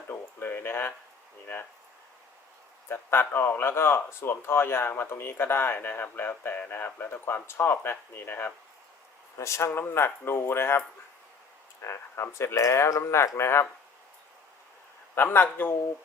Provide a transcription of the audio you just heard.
ดวกเลยนะฮะนี่นะ จะตัดออกแล้วก็สวมท่อยางมาตรงนี้ก็ได้นะครับ แล้วแต่นะครับ แล้วแต่ความชอบนะนี่นะครับ มาชั่งน้ำหนักดูนะครับ ทำเสร็จแล้วน้ำหนักนะครับ น้ำหนักอยู่